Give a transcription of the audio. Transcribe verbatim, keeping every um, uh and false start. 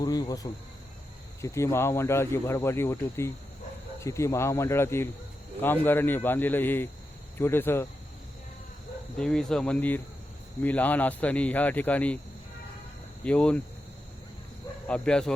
पूर्वीपासून शेती महामंडळाची भरभराटी होत होती. शेती महामंडळातील कामगारांनी बांधलेलं हे छोटंसं देवीचं मंदिर. मी लहान असताना ह्या ठिकाणी येऊन अभ्यास.